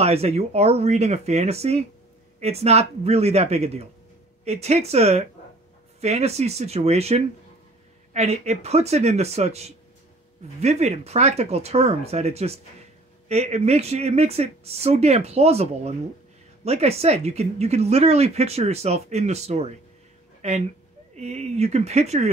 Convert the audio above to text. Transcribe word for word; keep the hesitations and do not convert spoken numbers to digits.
That you are reading a fantasy, it's not really that big a deal. It takes a fantasy situation and it, it puts it into such vivid and practical terms that it just it, it makes you it makes it so damn plausible. And like I said, you can you can literally picture yourself in the story, and you can picture